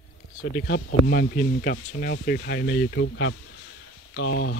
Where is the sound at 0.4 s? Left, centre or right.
Left.